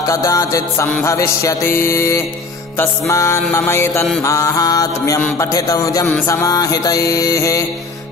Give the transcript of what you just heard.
कदाचित् सम्भविष्यति। तस्मान्ममैतन्माहात्म्यं पठितव्यं समाहितैः।